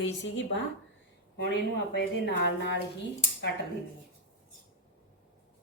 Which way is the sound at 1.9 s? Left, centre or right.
Left.